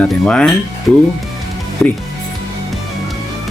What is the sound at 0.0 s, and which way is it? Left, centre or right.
Speech, centre.